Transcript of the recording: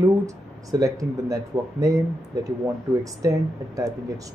Include, selecting the network name that you want to extend and typing its